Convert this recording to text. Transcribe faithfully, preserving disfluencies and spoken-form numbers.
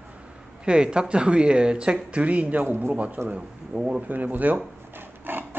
오케이, 탁자 위에 책들이 있냐고 물어봤잖아요. 영어로 표현해 보세요.